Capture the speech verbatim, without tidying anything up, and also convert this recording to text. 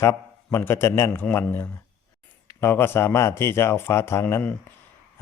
ครับ มันก็จะแน่นของมัน เราก็สามารถที่จะเอาฝาถังนั้น